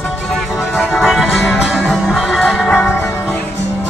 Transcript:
(no speech)